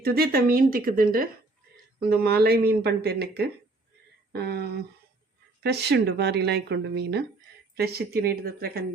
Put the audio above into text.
ತುದೆತ ಮೀನು ತಿಕ್ಕುದುಂಡು. ಒಂದು ಮಾಲೈ ಮೀನು ಪನ್ಪೆರ್ ನೆಕ್ಕ್. ಫ್ರೆಶ್ ಉಂಡು, ಬಾರಿ ಲಾಯ್ಕ್ ಉಂಡು ಮೀನು. ಫ್ರೆಶ್ ಇತ್ತಿನ ಹತ್ರ.